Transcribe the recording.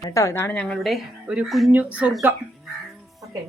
കേട്ടോ. ഇതാണ് ഞങ്ങളുടെ ഒരു കുഞ്ഞു സ്വർഗം. ഓക്കെ.